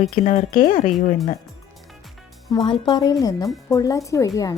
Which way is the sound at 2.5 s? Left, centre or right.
Centre.